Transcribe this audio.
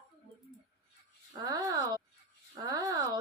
Ah.